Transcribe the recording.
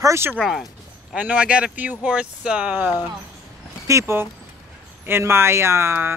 Percheron. I know I got a few horse people in my